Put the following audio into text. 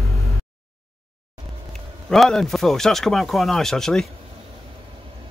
Right then, folks, that's come out quite nice actually.